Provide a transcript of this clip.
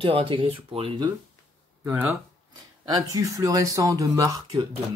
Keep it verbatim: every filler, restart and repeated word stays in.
Intégré pour les deux. Voilà. Un tube fluorescent de marque de